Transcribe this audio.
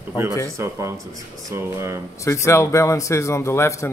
The wheel actually self-balances. So it self-balances on the left and